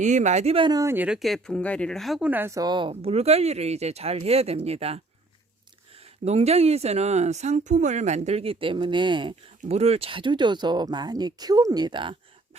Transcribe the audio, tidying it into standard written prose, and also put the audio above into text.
이 마디바는 이렇게 분갈이를 하고 나서 물 관리를 이제 잘 해야 됩니다. 농장에서는 상품을 만들기 때문에 물을 자주 줘서 많이 키웁니다.